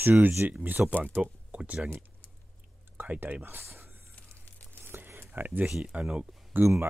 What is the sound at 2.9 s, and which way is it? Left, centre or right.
Speech, right.